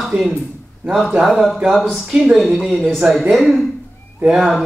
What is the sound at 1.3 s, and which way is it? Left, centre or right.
A man's voice, centre.